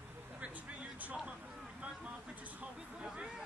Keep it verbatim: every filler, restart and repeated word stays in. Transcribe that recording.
Rich, me, you, Chopper. We don't mark, we just hold for now.